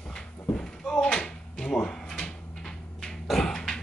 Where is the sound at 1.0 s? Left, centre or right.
Centre.